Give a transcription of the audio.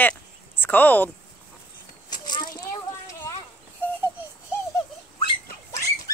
It's cold.